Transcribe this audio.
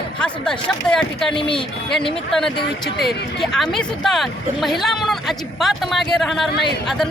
हा सुद्धा शब्द या ठिकाणी मी या निमित्तानं देऊ इच्छिते की आम्ही सुद्धा महिला म्हणून अजिबात मागे राहणार नाही. आदरणीय.